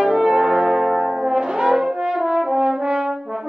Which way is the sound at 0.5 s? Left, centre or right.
Centre.